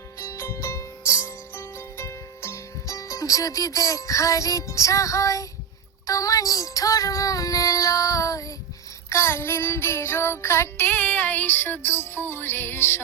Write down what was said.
যদি দেখার ইচ্ছা হয় তোমার নিঠুর মনে লয়, কালিন্দির ঘাটে আইসো দুপুরের।